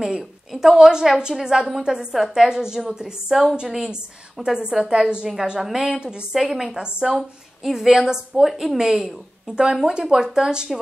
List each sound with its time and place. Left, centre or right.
0.0 s a woman's voice: centre
0.5 s a woman's voice: centre
0.7 s a woman's voice: centre
6.3 s a woman's voice: centre
8.5 s a woman's voice: centre